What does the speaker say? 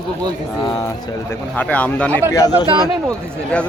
বলতেছে। আচ্ছা, দেখুন হাটে আমদানি, পেঁয়াজ রসুন দামই বলতেছে। পেঁয়াজ।